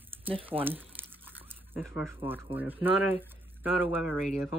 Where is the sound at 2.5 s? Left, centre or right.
Centre.